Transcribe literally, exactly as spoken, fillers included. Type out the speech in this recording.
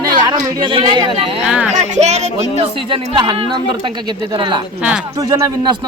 ಯಾರೋ ಮೀಡಿಯಾದಲ್ಲಿ ಒಂದು ಸೀಸನ್ ಇಂದ ಹನ್ನೊಂದರ ತನಕ ಗೆದ್ದಿದಾರಲ್ಲ, ಅಷ್ಟು ಜನ ವಿನ್ನರ್ಸ್.